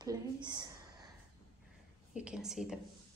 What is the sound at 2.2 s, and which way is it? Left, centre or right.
Speech, centre.